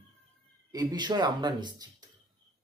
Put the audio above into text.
এ বিষয়ে আমরা নিশ্চিত।